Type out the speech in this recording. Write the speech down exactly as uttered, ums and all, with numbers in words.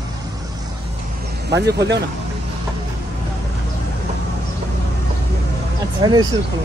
भान्जी खोलिदेऊ न।